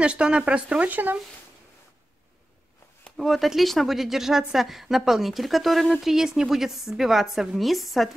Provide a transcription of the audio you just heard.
Что она прострочена. Вот, отлично будет держаться наполнитель, который внутри есть, не будет сбиваться вниз.